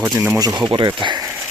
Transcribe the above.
Сьогодні не можу говорити.